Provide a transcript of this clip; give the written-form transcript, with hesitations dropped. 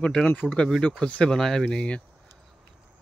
Dragon fruit का video खुद से बनाया भी नहीं है।